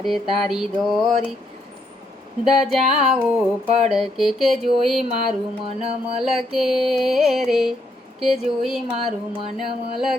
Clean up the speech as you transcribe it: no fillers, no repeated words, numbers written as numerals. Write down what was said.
રે તારી દોરી ધજાઓ ફડકે, કે જોઈ મારું મન મલકે રે, કે જોઈ મારું મન મલકે.